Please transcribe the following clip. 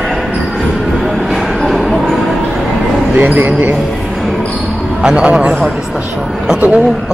Diin, diin, diin. Ano, ano, ano? Istasyon. Ato, oh.